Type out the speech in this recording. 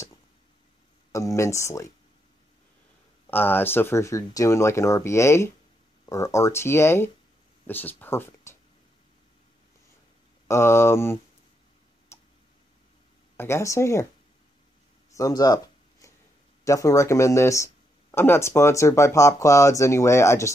Immensely. So if you're doing like an RBA or RTA, this is perfect. I gotta say here, thumbs up. Definitely recommend this. I'm not sponsored by PopClouds anyway.